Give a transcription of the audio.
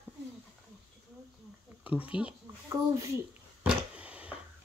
Goofy. Goofy.